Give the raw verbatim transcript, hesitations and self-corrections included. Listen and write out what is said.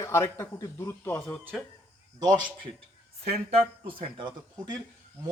আরেকটা খুঁটির দূরত্ব আছে হচ্ছে দশ fit, centre two centre, অর্থাৎ খুঁটির।